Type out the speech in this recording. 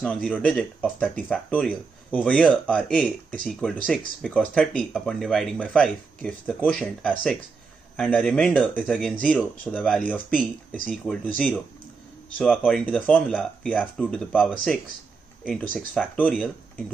Non-zero digit of 30 factorial. Over here, our a is equal to 6 because 30 upon dividing by 5 gives the quotient as 6, and our remainder is again 0, so the value of p is equal to 0. So according to the formula, we have 2 to the power 6 into 6 factorial into